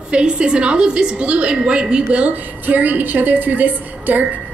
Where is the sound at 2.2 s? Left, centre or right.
Right.